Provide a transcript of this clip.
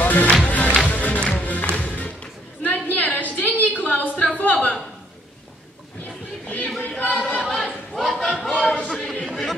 На дне рождения клаустрофоба. Вот такой ширины.